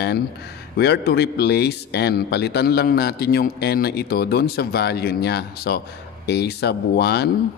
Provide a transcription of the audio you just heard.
We are to replace n. Palitan lang natin yung n na ito doon sa value niya. So, a sub 1.